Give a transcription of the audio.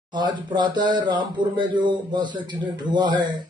आज प्रातः रामपुर में जो बस एक्सीडेंट हुआ है,